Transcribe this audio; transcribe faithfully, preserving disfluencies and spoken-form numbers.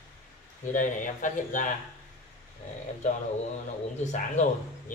Như đây này em phát hiện ra. Đấy, em cho nó uống, nó uống từ sáng rồi.